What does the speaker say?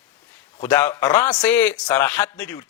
خو دا راس یې صراحت نه دی.